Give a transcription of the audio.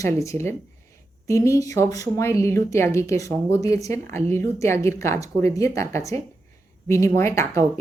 ছিলেন। তিনি সব সময় লিলু ত্যাগীকে সঙ্গ দিয়েছেন আর লিলু ত্যাগীর কাজ করে দিয়ে তার কাছে বিনিময়ে টাকাও।